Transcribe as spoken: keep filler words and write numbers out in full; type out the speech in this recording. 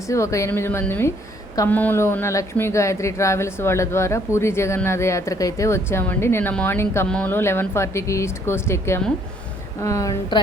ఒక ఎనిమిది మందిమి ఖమ్మంలో ఉన్న లక్ష్మీ గాయత్రి ట్రావెల్స్ వాళ్ళ ద్వారా పూరి జగన్నాథ యాత్రకైతే వచ్చామండి. నిన్న మార్నింగ్ ఖమ్మంలో లెవెన్ ఫార్టీకి ఈస్ట్ కోస్ట్ ఎక్కాము. ట్రైన్.